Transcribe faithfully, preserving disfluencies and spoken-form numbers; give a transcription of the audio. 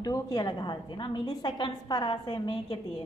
දෙක කියලා ගහලා තියෙනවා. මිලි සෙකන්ඩ්ස් පරාසය මේකේ තියෙනවා.